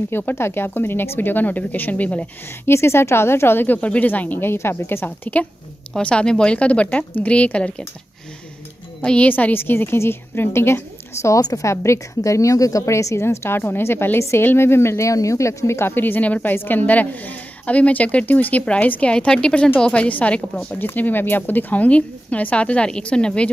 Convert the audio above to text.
के ऊपर, ताकि आपको मेरी नेक्स्ट वीडियो का नोटिफिकेशन भी मिले। ये इसके साथ ट्राउज़र के ऊपर भी डिज़ाइनिंग है ये फैब्रिक के साथ, ठीक है। और साथ में बॉयल का दुपट्टा है ग्रे कलर के अंदर। और ये सारी इसकी देखें जी प्रिंटिंग है, सॉफ्ट फैब्रिक, गर्मियों के कपड़े सीज़न स्टार्ट होने से पहले सेल में भी मिल रहे हैं और न्यू कलेक्शन भी काफ़ी रीजनेबल प्राइस के अंदर है। अभी मैं चेक करती हूँ इसकी प्राइस क्या है। 30% ऑफ है जी सारे कपड़ों पर जितने भी मैं अभी आपको दिखाऊंगी। 7190।